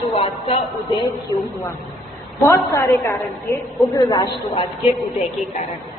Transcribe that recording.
राष्ट्रवाद का उदय क्यों हुआ? बहुत सारे कारण थे उग्र राष्ट्रवाद के उदय के कारण।